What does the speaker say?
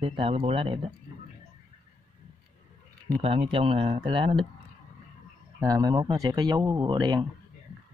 Để tạo cái bộ lá đẹp đó. Nhưng phạm như trong là cái lá nó đứt là mai mốt nó sẽ có dấu đen.